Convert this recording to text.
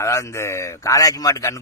அதாவது இந்த காளாச்சி மாட்டு கண்ணு.